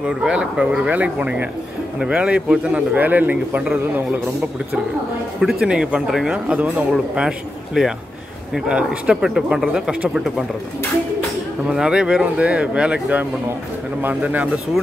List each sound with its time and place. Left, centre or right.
0.0 s a man's voice: centre
5.4 s speech: centre
11.7 s speech: centre